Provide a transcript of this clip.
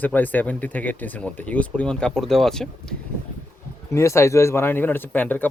প্রায় 70 থেকে 80 ইঞ্চের মধ্যে হিউজ পরিমাণ কাপড় দেওয়া আছে, নিয়ে সাইজ ওয়াইজ বানিয়ে নেবেন। এটা হচ্ছে প্যান্টের কাপড়।